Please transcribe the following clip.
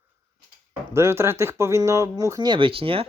Do jutra tych powinno much nie być, nie?